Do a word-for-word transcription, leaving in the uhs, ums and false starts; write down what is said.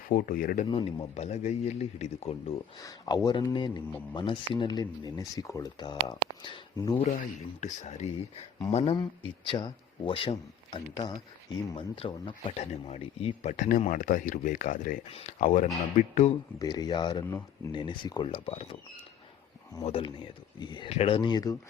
Photo ಎರಡನ್ನೂ ನಿಮ್ಮ ಬಲಗೈಯಲ್ಲಿ ಹಿಡಿದುಕೊಂಡು ಅವರನ್ನೇ ನಿಮ್ಮ ಮನಸ್ಸಿನಲ್ಲಿ ನೆನೆಸಿಕೊಳ್ತಾ ನೂರ ಎಂಟು ಸಾರಿ ಮನಂ ಇಚ್ಛ ವಶಂ ಅಂತ ಈ ಮಂತ್ರವನ್ನು ಪಠನೆ ಮಾಡಿ. ಈ ಪಠನೆ ಮಾಡ್ತಾ ಇರಬೇಕಾದ್ರೆ ಅವರನ್ನು ಬಿಟ್ಟು ಬೇರೆ ಯಾರನ್ನು ನೆನೆಸಿಕೊಳ್ಳಬಾರದು. ಮೊದಲನೆಯದು. ಎರಡನೆಯದು.